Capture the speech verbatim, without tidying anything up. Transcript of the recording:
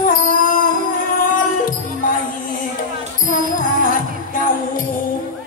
ารใหม่ ทหารเก่า